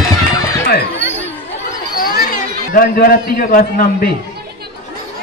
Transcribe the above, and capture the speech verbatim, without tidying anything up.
Dan juara tiga kelas enam B.